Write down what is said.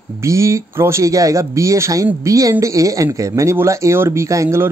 B cross ए क्या आएगा, B A sine B and A n cap। मैंने बोला ए और बी का एंगल और।